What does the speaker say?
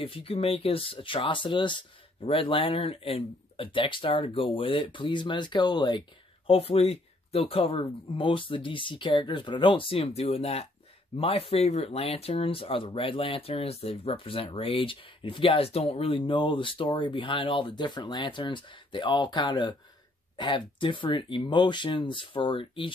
If you can make us Atrocitus, the Red Lantern, and a Dex-Starr to go with it, please, Mezco. Like, hopefully they'll cover most of the DC characters, but I don't see them doing that. My favorite lanterns are the Red Lanterns. They represent rage. And if you guys don't really know the story behind all the different lanterns, they all kind of have different emotions for each.